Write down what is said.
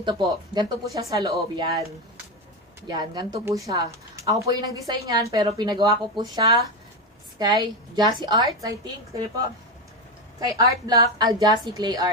Ito po, ganito po siya sa loob. Yan. Yan, ganito po siya. Ako po yung nag-design yan, pero pinagawa ko po siya kay Jassy Arts, I think. Kaya po. Kay Art Block, Jassy Clay Art.